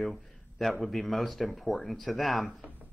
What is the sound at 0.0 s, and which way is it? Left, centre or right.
Speech, centre.